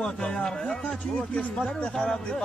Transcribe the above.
یار، دا تا چې قسمت ته خراب دی.